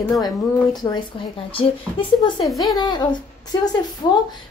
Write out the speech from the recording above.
Não é muito, não é escorregadio. E se você ver, né, se você for